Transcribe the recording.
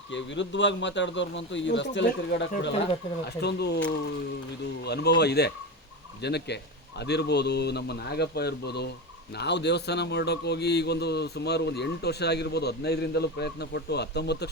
ವಿರುದ್ಧವಾಗಿ ಮಾತಾಡಿದವ್ರನ್ನಂತೂ ಈ ರಸ್ತೆಯಲ್ಲೇ ತಿರುಗಾಡಕ್ಕೆ ಬಿಡಲ್ಲ. ಅಷ್ಟೊಂದು ಇದು ಅನುಭವ ಇದೆ ಜನಕ್ಕೆ. ಅದಿರ್ಬೋದು, ನಮ್ಮ ನಾಗಪ್ಪ ಇರ್ಬೋದು. ನಾವು ದೇವಸ್ಥಾನ ಮಾಡೋಕೆ ಹೋಗಿ ಈಗೊಂದು ಸುಮಾರು ಒಂದು 8 ವರ್ಷ ಆಗಿರ್ಬೋದು, 15ರಿಂದಲೂ ಪ್ರಯತ್ನ ಪಟ್ಟು 19.